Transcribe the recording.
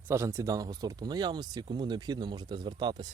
Саджанці даного сорту в наявності, кому необхідно, можете звертатися.